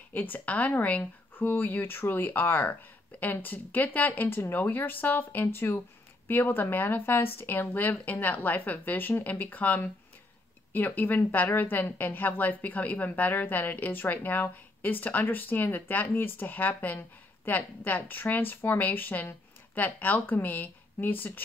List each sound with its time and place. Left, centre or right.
0.1 s a woman's voice: left